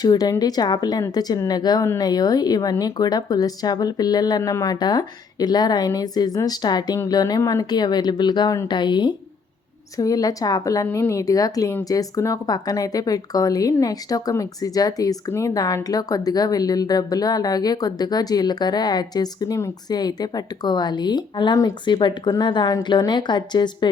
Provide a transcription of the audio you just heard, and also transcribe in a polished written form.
చూడండి చేపలు ఎంత చిన్నగా ఉన్నాయో. ఇవన్నీ కూడా పులస చేపల పిల్లలు అన్నమాట. ఇలా రైనీ సీజన్ స్టార్టింగ్లోనే మనకి అవైలబుల్గా ఉంటాయి. సో ఇలా చేపలన్నీ నీట్గా క్లీన్ చేసుకుని ఒక పక్కన అయితే పెట్టుకోవాలి. నెక్స్ట్ ఒక మిక్సీ జార్ తీసుకుని దాంట్లో కొద్దిగా వెల్లుల్లి రబ్బలు అలాగే కొద్దిగా జీలకర్ర యాడ్ చేసుకుని మిక్సీ అయితే పట్టుకోవాలి. అలా మిక్సీ పట్టుకున్న దాంట్లోనే కట్ చేసి